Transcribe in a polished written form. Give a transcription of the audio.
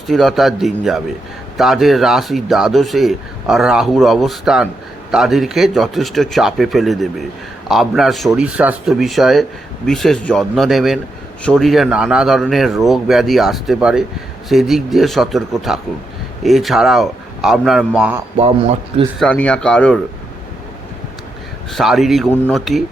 অস্থিরতার দিন যাবে। তাদের রাশি দ্বাদশে রাহুর অবস্থান তাদেরকে যথেষ্ট চাপে ফেলে দেবে। আপনার শরীর স্বাস্থ্য বিষয়ে বিশেষ যত্ন নেবেন। শরীরে নানা ধরনের রোগ ব্যাধি আসতে পারে, সেদিক দিয়ে সতর্ক থাকুন। এছাড়াও আপনার মা বা মাতৃস্থানীয় কারোর শারীরিক উন্নতি।